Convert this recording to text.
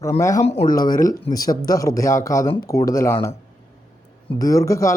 പ്രമേഹം ഉള്ളവരിൽ നിശബ്ദ ഹൃദയാഘാതം കൂടുതലാണ്. ദീർഘകാല.